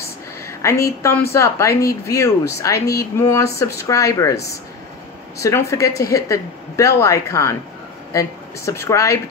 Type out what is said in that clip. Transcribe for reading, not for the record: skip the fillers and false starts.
I need thumbs up. I need views. I need more subscribers. So don't forget to hit the bell icon and subscribe.